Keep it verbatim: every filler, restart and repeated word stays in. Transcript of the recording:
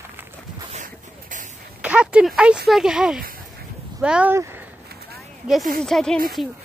Captain Iceberg ahead. Well, guess it's a Titanic too.